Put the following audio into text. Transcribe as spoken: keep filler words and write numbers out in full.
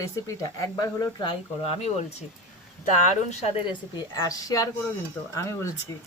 রেসিপিটা একবার হলেও ট্রাই করো, আমি বলছি দারুণ স্বাদের রেসিপি। আর শেয়ার করো কিন্তু, আমি বলছি।